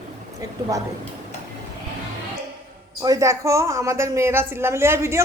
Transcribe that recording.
একটু বাদে। ওই দেখো আমাদের মেয়েরা চিল্লামিল্লি ভিডিও।